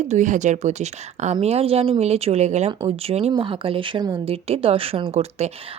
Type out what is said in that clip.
2025। আমি আর জানু মিলে চলে গেলাম উজ্জয়িনী মহাকালেশ্বর মন্দিরটি দর্শন করতে।